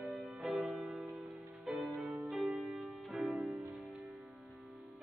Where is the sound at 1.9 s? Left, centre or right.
Centre.